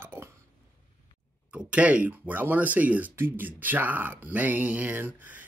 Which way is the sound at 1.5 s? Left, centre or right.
Centre.